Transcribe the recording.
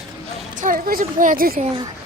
저 얼굴 좀 보여주세요.